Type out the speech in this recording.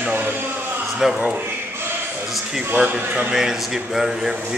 It's never over. Just keep working, come in, just get better every year.